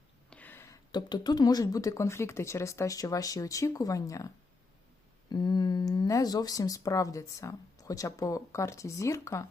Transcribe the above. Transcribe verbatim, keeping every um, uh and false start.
Тобто тут можуть бути конфлікти через те, що ваші очікування не зовсім справдяться. Хоча по карті зірка.